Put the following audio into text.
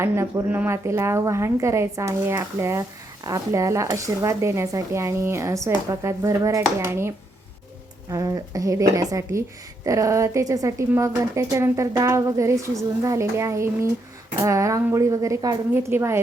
अन्नपूर्णा मातेला आवाहन करायचं आहे आपल्याला आशीर्वाद देण्यासाठी आणि स्वयंपाकात भरभराटी आणि हे देण्यासाठी. तर त्याच्यासाठी मग त्याच्यानंतर डाळ वगैरे शिजवून झालेली आहे. मी रांगोळी वगैरे काढून घेतली बाहेर.